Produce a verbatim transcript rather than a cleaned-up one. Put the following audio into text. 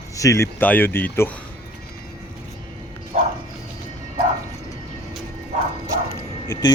Silip tayo dito. Ito.